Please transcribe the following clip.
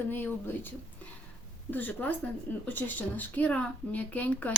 Неї обличчя. Дуже класна, очищена шкіра, м'якенька.